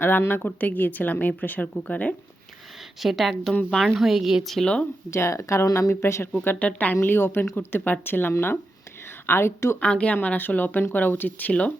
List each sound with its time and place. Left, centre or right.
0.0 s a woman's voice: left
3.0 s a woman's voice: centre
4.0 s a woman's voice: centre
4.6 s a woman's voice: centre
5.1 s speech: left
6.4 s a woman's voice: left
6.9 s speech: left
9.2 s a woman's voice: left
9.8 s a woman's voice: left
10.2 s a woman's voice: left